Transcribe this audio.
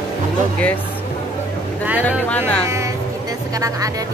Halo guys, kita sekarang di mana? Guys, kita sekarang ada di